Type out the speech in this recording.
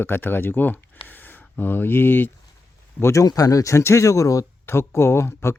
것 같아 가지고 이 모종판을 전체적으로 덮고.